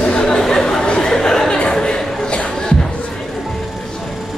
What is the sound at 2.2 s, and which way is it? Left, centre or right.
Music, left.